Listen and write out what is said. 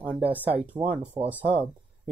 Under Site 1 FossHub,